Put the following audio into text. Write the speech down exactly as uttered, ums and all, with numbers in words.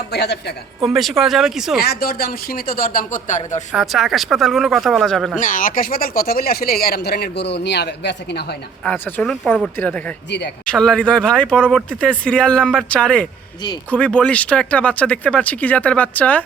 নব্বই হাজার টাকা। কম বেশি করা যাবে কিছু? হ্যাঁ, দরদাম সীমিত দরদাম করতে পারবে দর্শক। আচ্ছা, আকাশ পাতাল কোনো কথা বলা যাবে না? না, আকাশ পাতাল কথা বলে আসলে এরম ধরনের গরু নিয়ে বেচা কিনা হয় না। আচ্ছা, চলুন পরবর্তীটা দেখাই। জি দেখা। ইনশাল্লাহ হৃদয় ভাই, পরবর্তীতে সিরিয়াল নাম্বার চারে জি খুবই বলিষ্ঠ একটা বাচ্চা দেখতে পাচ্ছি, কি জাতের বাচ্চা?